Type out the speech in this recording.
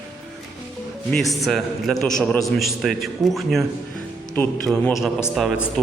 Місце для того, щоб розмістити кухню. Тут можна поставити стол.